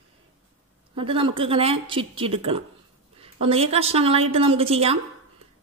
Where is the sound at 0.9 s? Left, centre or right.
Centre.